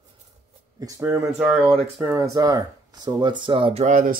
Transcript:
Experiments are what experiments are. So let's dry this.